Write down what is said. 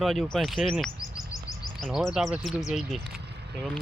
જેવું કંઈ છે નહીં, અને હોય તો આપણે સીધું કહી દઈએ કે.